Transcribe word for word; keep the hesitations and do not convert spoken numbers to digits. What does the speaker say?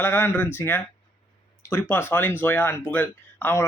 கலகலன்னு இருந்துச்சுங்க. குறிப்பாக சாலின், சோயா அண்ட் புகழ் அவங்களோட.